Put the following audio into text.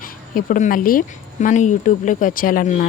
ఇప్పుడు మళ్ళీ మనం యూట్యూబ్లోకి వచ్చేయాలన్నమాట.